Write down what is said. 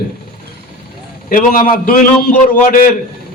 এবং আমার 2 নম্বর ওয়ার্ডের।